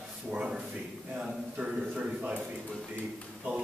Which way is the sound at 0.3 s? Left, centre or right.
Centre.